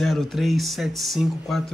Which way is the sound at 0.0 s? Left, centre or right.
Centre.